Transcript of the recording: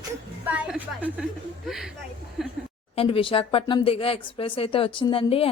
Bye bye. And Visakhapatnam Digha express అయితే వచ్చిందండి.